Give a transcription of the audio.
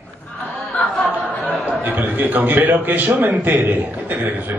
Pero que yo me entere. ¿Qué te crees que soy?